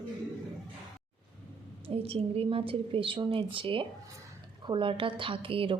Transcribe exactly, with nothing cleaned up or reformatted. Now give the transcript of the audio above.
এই চিংড়ি মাছের পেছনে যে খোলাটা থাকে এরকম।